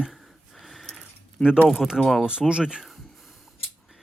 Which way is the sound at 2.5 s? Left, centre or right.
Centre.